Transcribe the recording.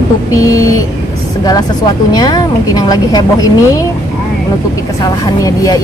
Menutupi segala sesuatunya, mungkin yang lagi heboh ini menutupi kesalahannya dia.